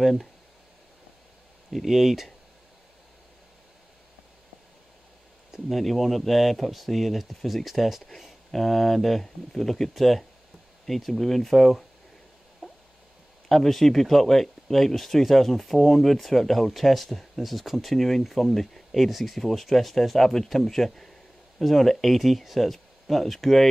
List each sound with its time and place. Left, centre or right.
0.0 s speech: centre
1.7 s speech: centre
5.7 s speech: centre
12.6 s a sound: centre
13.5 s speech: centre